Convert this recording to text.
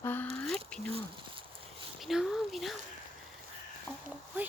ป๊าดพี่น้อง พี่น้อง พี่น้อง โอ้ย